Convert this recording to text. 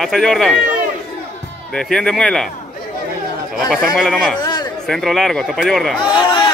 Pasa Jordan. Defiende Muela. Se va a pasar Muela nomás. Centro largo, topa Jordan.